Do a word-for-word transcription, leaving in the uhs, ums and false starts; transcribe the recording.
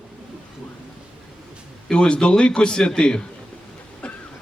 І ось до лику святих.